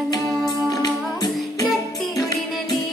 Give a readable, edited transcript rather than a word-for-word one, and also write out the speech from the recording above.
ನಟ್ಟಿರುಳಿನಲ್ಲಿ.